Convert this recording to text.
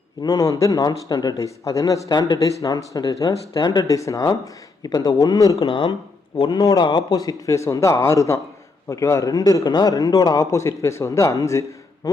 இன்னொன்று வந்து நான் ஸ்டாண்டர்ட் டைஸ். அது என்ன ஸ்டாண்டர்ட் டைஸ், நான் ஸ்டாண்டர்ட்? ஸ்டாண்டர்ட் டைஸ்னால் இப்போ இந்த 1 இருக்குன்னா ஒன்னோட ஆப்போசிட் ஃபேஸ் வந்து 6 தான், ஓகேவா? 2 இருக்குன்னா ரெண்டோட ஆப்போசிட் ஃபேஸ் வந்து 5.